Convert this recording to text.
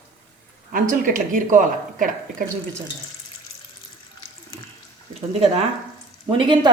అంచులకి ఇట్లా గీరుకోవాలి. ఇక్కడ చూపించండి, ఇట్లా ఉంది కదా. మునిగిన.